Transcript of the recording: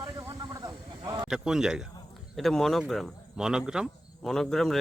এটা কোন জায়গা? এটা মনোগ্রাম। মনোগ্রাম। মনোগ্রাম।